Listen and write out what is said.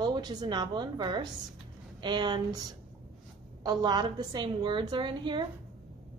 Which is a novel in verse, and a lot of the same words are in here.